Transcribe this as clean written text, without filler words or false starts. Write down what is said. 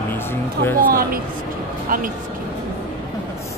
ミジンコ屋ですか。網付き、網付き。